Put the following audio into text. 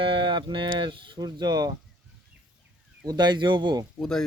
আপনার সূর্য উদয় যে হবো। উদয়।